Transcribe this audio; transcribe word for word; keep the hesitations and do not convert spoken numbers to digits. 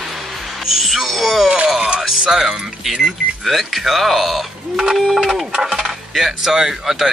So, so I'm in the car. Woo! Yeah, so I don't